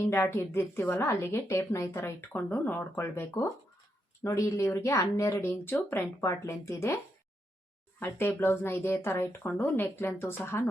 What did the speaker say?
Dot ಹಿಡ್ದಿರ್ತೀವಲ್ಲ, ಅಲ್ಲಿಗೆ ಟೇಪ್ನ ಈ ಥರ ಇಟ್ಕೊಂಡು ನೋಡ್ಕೊಳ್ಬೇಕು. ನೋಡಿ, ಇಲ್ಲಿ ಇವರಿಗೆ 12 ಇಂಚು front part length ಇದೆ. ಅಳತೆ ಬ್ಲೌಸ್ನ ಇದೇ ಥರ ಇಟ್ಕೊಂಡು ನೆಕ್ ಲೆಂತು ಸಹ.